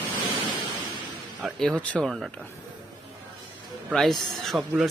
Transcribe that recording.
আর এ হচ্ছে ওড়নাটা। প্রাইস সবগুলোর।